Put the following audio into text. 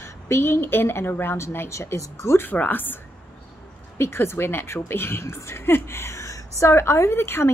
Being in and around nature is good for us because we're natural beings. So over the coming